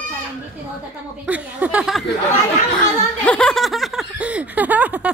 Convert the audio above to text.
Bendito, y nosotros estamos bien cuidados. ¿A dónde?